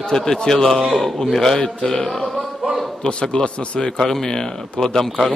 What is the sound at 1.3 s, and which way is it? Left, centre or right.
Speech, centre.